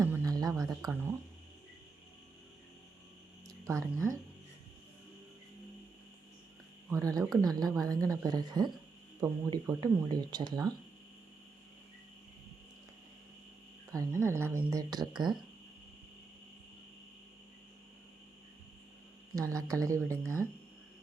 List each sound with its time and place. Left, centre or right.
0.0 s music: centre
3.6 s speech: centre
6.9 s speech: centre
13.9 s speech: centre
19.4 s speech: centre